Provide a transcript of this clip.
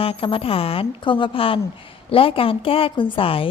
กรรมฐาน คงกระพัน และการแก้คุณไสย